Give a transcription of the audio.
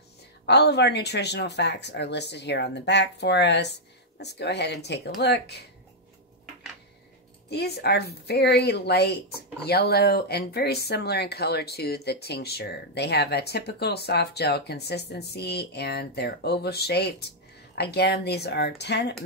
All of our nutritional facts are listed here on the back for us. Let's go ahead and take a look. These are very light yellow and very similar in color to the tincture. They have a typical soft gel consistency and they're oval shaped. Again, these are 10